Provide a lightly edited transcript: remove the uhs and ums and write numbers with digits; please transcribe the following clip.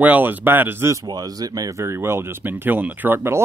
Well, as bad as this was, it may have very well just been killing the truck, but a lot